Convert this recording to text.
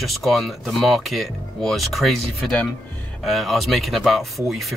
Just gone, the market was crazy for them. I was making about 40,